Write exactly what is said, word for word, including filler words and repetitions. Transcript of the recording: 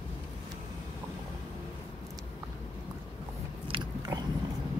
(no speech)